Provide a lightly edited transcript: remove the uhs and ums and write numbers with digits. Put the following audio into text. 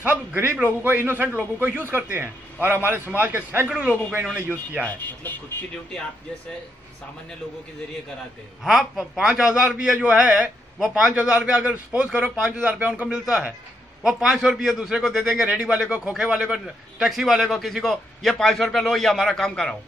सब गरीब लोगों को, इनोसेंट लोगों को यूज करते हैं और हमारे समाज के सैकड़ों लोगों को इन्होंने यूज किया है। मतलब खुद की ड्यूटी आप जैसे सामान्य लोगों के जरिए कराते हैं। हाँ, 5,000 रुपये जो है वो 5,000 रुपये अगर सपोज करो 5,000 रुपया उनको मिलता है, वो 500 रुपये दूसरे को दे देंगे, रेडी वाले को, खोखे वाले को, टैक्सी वाले को, किसी को, ये 500 रुपया लो, ये हमारा काम कराओ।